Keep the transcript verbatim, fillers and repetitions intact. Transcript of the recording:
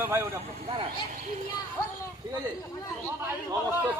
ভাই ওটা ঠিক আছে, সমস্ত।